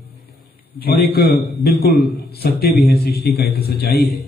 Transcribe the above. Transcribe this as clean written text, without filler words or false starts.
और एक बिल्कुल सत्य भी है, सृष्टि का एक सच्चाई है।